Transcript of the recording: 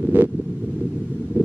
(no speech)